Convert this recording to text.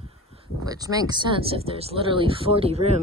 Which makes sense if there's literally 40 rooms.